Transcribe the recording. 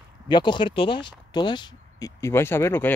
Voy a coger todas, todas, y vais a ver lo que hay.